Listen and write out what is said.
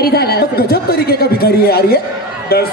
झाला असेल. गजब तरीके का भिखारी है यार ये. 10.